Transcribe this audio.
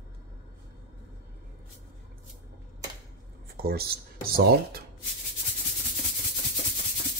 Of course, salt.